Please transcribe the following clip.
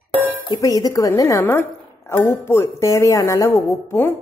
இப்போ இதுக்கு வந்து நாம உப்பு தேவையான அளவு உப்பும்.